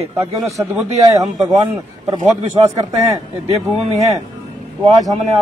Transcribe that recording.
ताकि उन्हें सद्बुद्धि आए। हम भगवान पर बहुत विश्वास करते हैं, ये देवभूमि है। तो आज हमने।